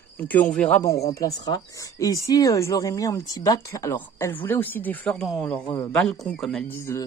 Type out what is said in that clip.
Donc on verra, bon, on remplacera. Et ici, je leur ai mis un petit bac. Alors, elles voulaient aussi des fleurs dans leur balcon, comme elles disent.